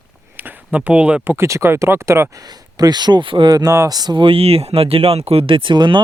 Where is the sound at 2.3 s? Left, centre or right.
Right.